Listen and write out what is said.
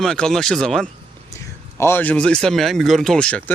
Hemen kalınlaştığı zaman ağacımızda istenmeyen bir görüntü oluşacaktır.